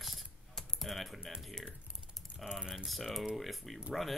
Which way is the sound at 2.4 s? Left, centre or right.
Centre.